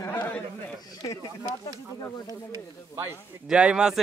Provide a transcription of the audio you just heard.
যাই মাছ।